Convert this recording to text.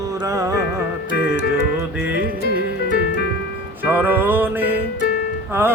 রাতে যদি স্মরণে।